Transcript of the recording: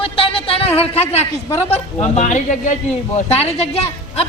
તને તને હરખા જ રાખીશ, બરોબર? મારી જગ્યા છે બોસ. તારી જગ્યા.